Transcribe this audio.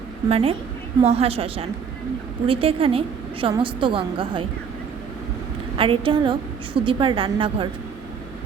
মানে মহাশ্মশান। পুরীতে এখানে সমস্ত গঙ্গা হয়। আর এটা হলো সুদীপার রান্নাঘর।